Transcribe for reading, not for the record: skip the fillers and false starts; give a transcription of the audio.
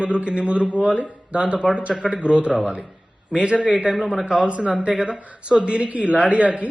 ముదురు కింది ముదురు పోవాలి, దాంతోపాటు చక్కటి గ్రోత్ రావాలి. మేజర్గా ఈ టైంలో మనకు కావాల్సింది అంతే కదా. సో దీనికి లాడియాకి